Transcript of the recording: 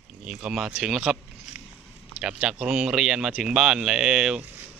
นี่ก็มาถึงแล้วครับ กลับจากโรงเรียนมาถึงบ้านแล้ว